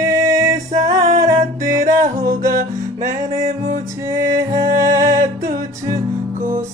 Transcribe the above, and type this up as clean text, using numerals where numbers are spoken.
सारा तेरा होगा, मैंने मुझे है तुझको।